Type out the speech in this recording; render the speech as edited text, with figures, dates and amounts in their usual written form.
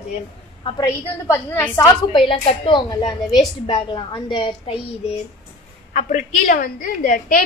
அப்புறம் இது வந்து பார்த்தீங்கன்னா சாக்கு பையெல்லாம் கட்டுவாங்கல்ல, அந்த வேஸ்ட் பேக்லாம், அந்த டை இது. அப்புறம் கீழே வந்து இந்த டேப்.